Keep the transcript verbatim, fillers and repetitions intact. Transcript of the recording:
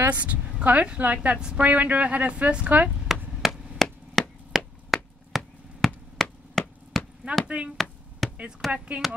First coat, like that spray renderer had her first coat. Nothing is cracking.